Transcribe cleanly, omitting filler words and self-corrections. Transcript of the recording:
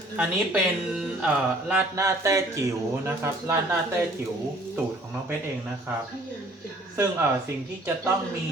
อันนี้เป็น ราดหน้าแต้จิ๋วนะครับราดหน้าแต้จิ๋วสูตรของน้องเพชรเองนะครับ ซึ่งสิ่งที่จะต้องมี